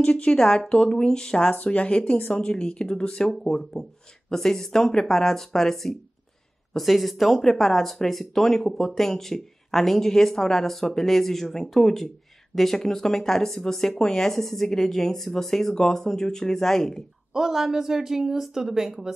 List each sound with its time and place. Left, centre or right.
0.3 s speech: left
1.5 s speech: left; by 17.0 s centre
17.3 s a woman's voice: centre